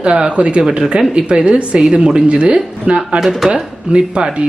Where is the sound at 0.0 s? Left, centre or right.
Right.